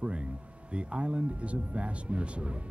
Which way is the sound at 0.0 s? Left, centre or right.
Right.